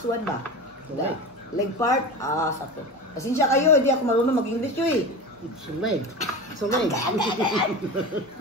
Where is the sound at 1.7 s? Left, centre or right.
Centre.